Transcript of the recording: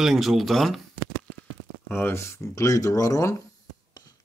Filling's all done. I've glued the rudder on.